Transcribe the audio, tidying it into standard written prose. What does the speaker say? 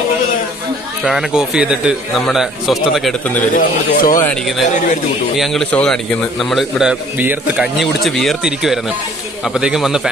ഫാനൊക്കെ of ചെയ്തിട്ട് നമ്മുടെ സ്വസ്ഥത കെടുത്തുന്നവര് ഷോ കാണിക്കുന്നത്. ഈ ഞങ്ങൾ ഷോ കാണിക്കുന്നത്. നമ്മൾ ഇവിടെ വിയർത്ത് കഞ്ഞി കുടിച്ച് വിയർത്തിരിക്കുമായിരുന്നു. അപ്പത്തേക്കും വന്ന്.